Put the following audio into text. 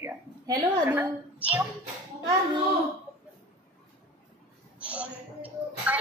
Hello Adu. Adu.